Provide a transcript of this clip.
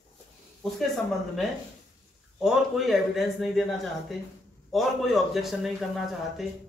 उसके संबंध में और कोई एविडेंस नहीं देना चाहते और कोई ऑब्जेक्शन नहीं करना चाहते।